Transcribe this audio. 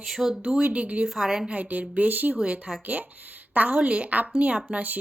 102 degree ফারেনহাইটের বেশি হয়ে থাকে, তাহলে আপনি আপনার